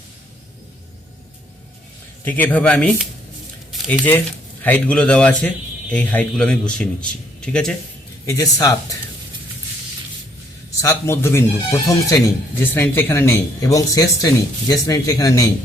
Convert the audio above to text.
ঠিক এভাবে আমি এই যে হাইটগুলো দেওয়া আছে এই হাইটগুলো আমি বসিয়ে নিচ্ছি, ঠিক আছে। এই যে 7 মধ্যবিন্দু প্রথম শ্রেণী যে শ্রেণীটা এখানে নেই এবং শেষ শ্রেণী যে শ্রেণীটা এখানে নেই।